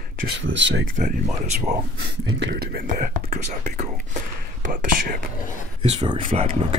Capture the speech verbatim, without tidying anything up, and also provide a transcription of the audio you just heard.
Just for the sake that you might as well include him in there, because that'd be cool. But the ship is very flat looking.